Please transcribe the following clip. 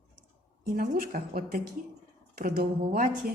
І на вушках от такі продовгуваті.